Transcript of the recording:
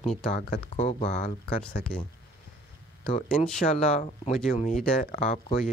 अपनी ताकत को बहाल कर सकें। तो इंशाअल्लाह मुझे उम्मीद है आपको ये।